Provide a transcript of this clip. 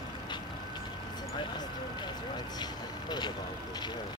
It's in the Western Desert. I've heard about it, yeah.